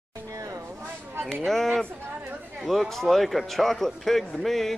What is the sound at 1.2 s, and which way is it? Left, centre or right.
A man's voice, centre.